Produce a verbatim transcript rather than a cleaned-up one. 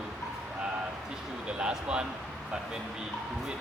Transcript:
Uh, teach you the last one, but when we do it.